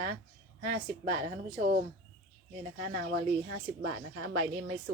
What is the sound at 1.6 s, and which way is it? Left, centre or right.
Speech, right.